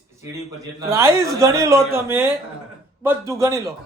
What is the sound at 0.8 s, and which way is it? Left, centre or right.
A man's voice, centre.